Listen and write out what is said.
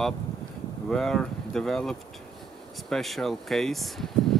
Were developed special case.